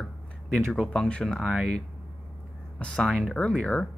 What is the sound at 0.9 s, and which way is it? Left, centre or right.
Speech, centre.